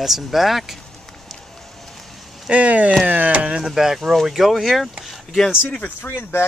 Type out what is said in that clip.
That's in back. And in the back row we go here. Again, seating for three in the back.